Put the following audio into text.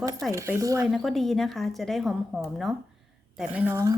ก็ใส่ไปด้วยนะก็ดีนะคะ จะได้หอมๆเนาะแต่แม่น้อง